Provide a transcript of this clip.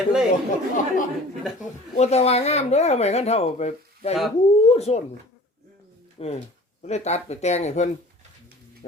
เลย โอ้แต่ว่างามเด้อไม้คันเฒ่าไปได้อยู่พูดส้น เออก็เลยตัดไปแต่งให้เพิ่น